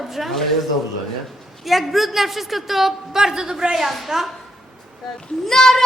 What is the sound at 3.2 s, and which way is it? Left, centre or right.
A woman's voice, right.